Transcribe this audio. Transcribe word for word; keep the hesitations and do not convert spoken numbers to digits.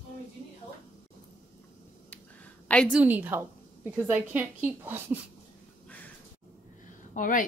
Mommy, do you need help? I do need help because I can't keep. All right.